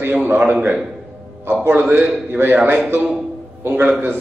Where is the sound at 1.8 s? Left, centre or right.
Right.